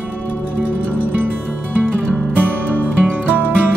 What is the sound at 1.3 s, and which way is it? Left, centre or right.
Music, right.